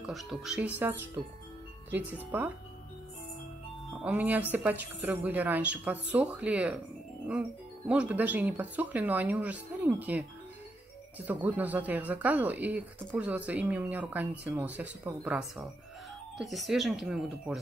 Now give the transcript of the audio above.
Штук? 60 штук. 30 пар. У меня все патчи, которые были раньше, подсохли. Ну, может быть, даже и не подсохли, но они уже старенькие. Где-то год назад я их заказывала, и как-то пользоваться ими у меня рука не тянулась. Я все повыбрасывала. Вот эти свеженькими буду пользоваться.